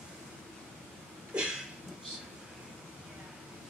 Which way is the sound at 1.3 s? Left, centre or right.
Right.